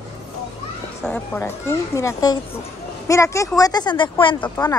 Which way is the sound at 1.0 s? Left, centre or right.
Centre.